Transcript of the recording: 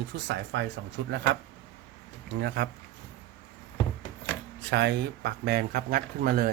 ชุดสายไฟ 2 ชุดนะครับ นี่นะครับ ใช้ปากแบนครับงัดขึ้นมาเลย